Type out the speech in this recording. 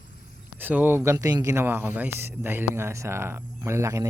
So ganito yung ginawa ko guys, dahil nga sa malalaki na.